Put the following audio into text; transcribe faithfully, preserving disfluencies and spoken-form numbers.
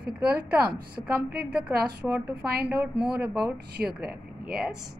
Terms. So complete the crossword to find out more about geography. Yes.